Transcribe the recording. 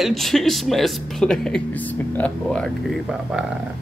El Chismes Place. Míralo aquí, papá.